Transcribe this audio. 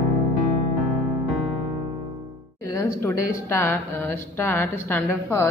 Children, today start standard first.